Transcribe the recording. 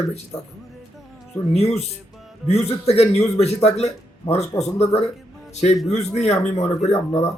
বেশি থাকে। তো নিউজ ভিউজের থেকে নিউজ বেশি থাকলে মানুষ পছন্দ করে। সেই ভিউজ নিয়ে আমি মনে করি আপনারা।